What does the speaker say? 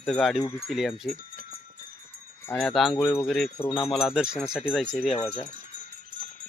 इथं गाडी उभी केली आमची आणि आता आंघोळी वगैरे करून आम्हाला दर्शनासाठी जायचं आहे देवाच्या.